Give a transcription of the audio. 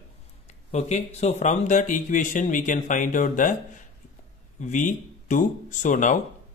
Okay, so from that equation we can find out the V2. So now